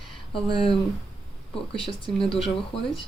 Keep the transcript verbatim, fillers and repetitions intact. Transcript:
Але поки що з цим не дуже виходить.